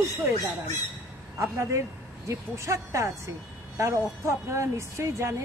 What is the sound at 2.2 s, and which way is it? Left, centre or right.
Speech, right.